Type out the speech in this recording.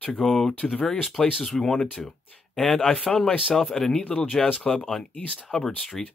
to go to the various places we wanted to. And I found myself at a neat little jazz club on East Hubbard Street.